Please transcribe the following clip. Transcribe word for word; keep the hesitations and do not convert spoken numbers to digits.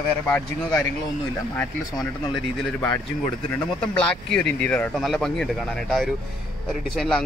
വേറെ ബാഡ്ജിങ്ങോ കാര്യങ്ങളോ ഒന്നുമില്ല. മാറ്റിൽ സോനറ്റ് എന്നുള്ള രീതിയിലൊരു ബാഡ്ജിങ് കൊടുത്തിട്ടുണ്ട്. മൊത്തം ബ്ലാക്ക് ഒരു ഇന്റീരിയർ കേട്ടോ. നല്ല ഭംഗിയുണ്ട് കാണാനായിട്ട്. ആ ഒരു ഒരു ഡിസൈനിൽ.